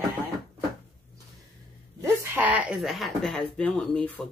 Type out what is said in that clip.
This hat is a hat that has been with me for